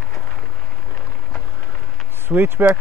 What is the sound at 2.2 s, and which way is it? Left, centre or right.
Speech, right.